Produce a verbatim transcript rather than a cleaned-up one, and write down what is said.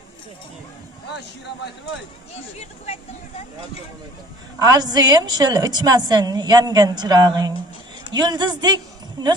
Arzuyim shul o'chmasin yongan chirog'ing. Yulduzdek nur.